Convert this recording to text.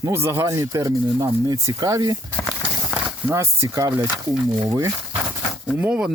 Ну, загальні терміни нам не цікаві. Нас цікавлять умови. Умова.